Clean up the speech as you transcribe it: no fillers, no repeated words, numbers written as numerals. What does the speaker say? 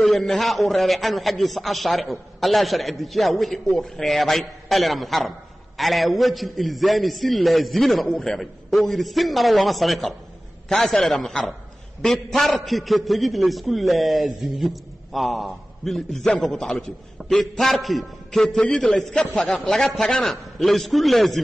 Nahaa uu reebay canhu xaggiisa ashaaricu, Allah sharci dejiyaha wixii uu reebay alana muxaram calaa wajhi ilzaami, si laaziminana uu reebay oo uu yidhi sinaba looma samayn karo, kaasaa la yidhaha muxaram. Bitarki ka tegid laysku laazimiyo, ilzaamka ku tacallujiyo, bitarki ka tegid layska taga laga tagana laysku laazimiyo.